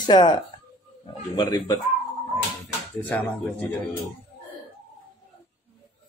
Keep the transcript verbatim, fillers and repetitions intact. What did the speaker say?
Bisa. Cuman ribet. Itu sama kuncinya dulu.